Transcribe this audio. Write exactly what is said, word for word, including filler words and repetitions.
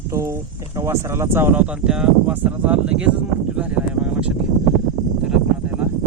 तो एका वासराला चावला होता आणि त्या वासराचा लगेचच मृत्यू झालेला आहे बघा, लक्षात घ्या. तर आपण आता याला.